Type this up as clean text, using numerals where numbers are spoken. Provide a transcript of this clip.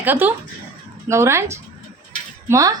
का तू गौरांश? मग?